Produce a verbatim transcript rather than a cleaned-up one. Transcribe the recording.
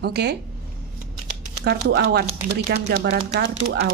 Oke. Kartu awan, berikan gambaran kartu awan.